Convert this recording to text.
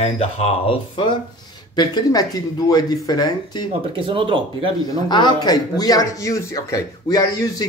And a half. Perché li metti in due differenti? No, perché sono troppi, capito? Non Ah, ok, we are using.